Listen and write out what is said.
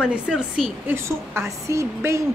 Amanecer, sí, eso así 20.